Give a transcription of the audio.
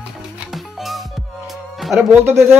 अरे बोल तो दे।